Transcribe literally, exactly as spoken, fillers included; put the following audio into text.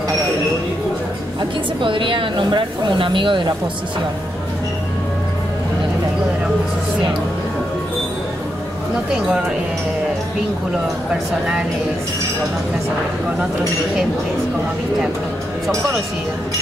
¿A quién se podría nombrar como un amigo de la oposición? Un amigo de la oposición. No tengo eh, vínculos personales con, otras, con otros dirigentes como amistad. Son conocidos.